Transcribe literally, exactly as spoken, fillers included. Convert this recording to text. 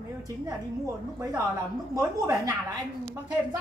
Chính là đi mua lúc bấy giờ là lúc mới mua về nhà là anh bác thêm dắt.